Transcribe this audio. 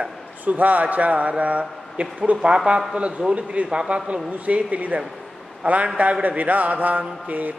శుభాచార, ఎప్పుడు పాపాత్ముల జోలి తెలియదు, పాపాత్ముల ఊసే తెలియదు ఆవిడ. అలాంటి ఆవిడ విరాధాంకే.